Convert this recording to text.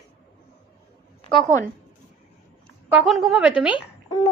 কখন কখন ঘুমাবে তুমি?